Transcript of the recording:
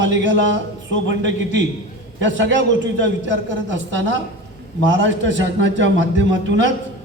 पालिकेला स्वफंड किती, या सगळ्या गोष्टीचा विचार करत असताना महाराष्ट्र शासनाच्या माध्यमातूनच.